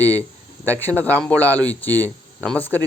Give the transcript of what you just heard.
దక్షిణ తాంబూలాలు ఇచ్చి నమస్కరి.